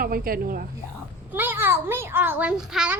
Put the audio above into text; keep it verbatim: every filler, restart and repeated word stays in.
ออกวันเกิดหนูเหรอ ไม่ออกไม่ออกวันพา